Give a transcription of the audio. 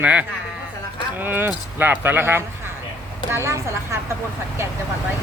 นะ เออลาบสารคาม ค่ะร้านลาบสารคามตำบลขอนแก่นจังหวัดร้อย